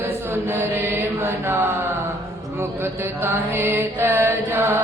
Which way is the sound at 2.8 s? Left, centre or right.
Right.